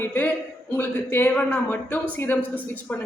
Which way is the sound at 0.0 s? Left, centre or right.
Left.